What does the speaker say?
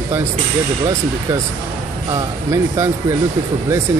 Sometimes to get the blessing, because many times we are looking for blessing.